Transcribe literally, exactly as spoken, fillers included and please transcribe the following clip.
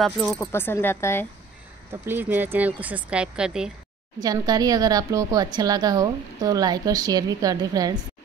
आप लोगों को पसंद आता है तो प्लीज़ मेरे चैनल को सब्सक्राइब कर दे। जानकारी अगर आप लोगों को अच्छा लगा हो तो लाइक और शेयर भी कर दे फ्रेंड्स।